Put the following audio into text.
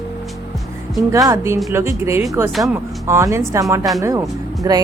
ఇంకా దీంట్లోకి గ్రేవీ కోసం ఆనియన్స్, టమాటాను గ్రైండ్.